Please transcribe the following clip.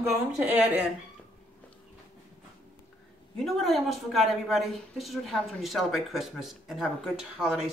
I'm going to add in, you know what I almost forgot, everybody? This is what happens when you celebrate Christmas and have a good holiday